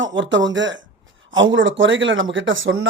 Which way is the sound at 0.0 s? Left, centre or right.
Right.